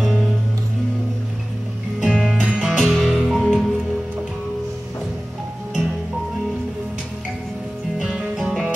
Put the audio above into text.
(no speech)